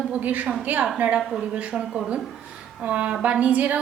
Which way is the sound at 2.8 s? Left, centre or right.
Right.